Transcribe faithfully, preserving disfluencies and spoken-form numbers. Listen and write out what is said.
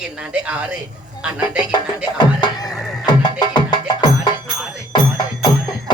இன்னாண்டே ஆறு, அண்ணாண்டே இன்னாண்டே ஆறு, அண்ணாண்டே இன்னாண்டே ஆறு, ஆறு, ஆறு, ஆறு.